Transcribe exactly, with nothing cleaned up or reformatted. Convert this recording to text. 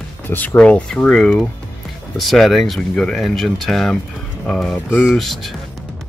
To scroll through the settings, we can go to engine temp, uh, boost.